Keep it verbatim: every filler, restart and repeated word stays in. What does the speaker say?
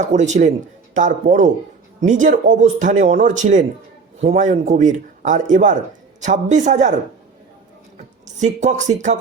করেছিলেন, তারপরও নিজের অবস্থানে অনড় ছিলেন হুমায়ুন কবির। আর এবার ছাব্বিশ হাজার শিক্ষক শিক্ষা।